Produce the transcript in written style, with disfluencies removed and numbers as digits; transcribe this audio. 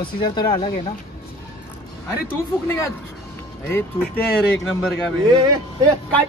Procedure थोड़ा अलग है ना. अरे तू फुकने का. अरे चूते है रे एक नंबर का. ए, ए, काय?